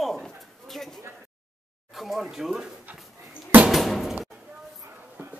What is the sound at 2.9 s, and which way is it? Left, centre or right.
Dog, right.